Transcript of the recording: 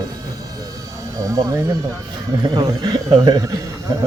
അവൻ പറഞ്ഞു കഴിഞ്ഞിട്ടുണ്ടോ? അതെ.